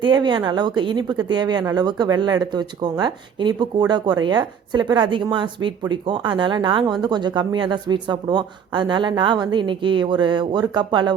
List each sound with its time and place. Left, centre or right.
0.0 s speech: centre